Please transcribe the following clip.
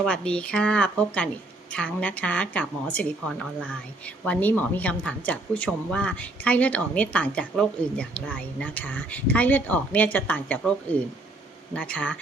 วัสดีค่ะ พบกันอีกครั้งนะคะกับหมอสิริพรออนไลน์ วันนี้หมอมีคำถามจากผู้ชมว่าไข้เลือดออกเนี่ยต่างจากโรคอื่นอย่างไรนะคะ ไข้เลือดออกเนี่ยจะต่างจากโรคอื่น นะคะ